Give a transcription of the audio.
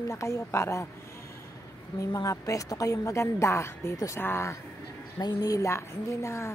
Na kayo para may mga pwesto kayong maganda dito sa Maynila. Hindi na.